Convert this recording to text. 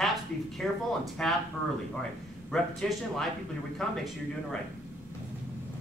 Be careful and tap early. All right, repetition, live people, here we come. Make sure you're doing it right.